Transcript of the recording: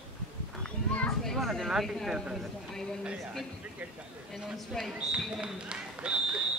On the non-strike side, we have Mr. Ivan Miskit, and on strike, Steven.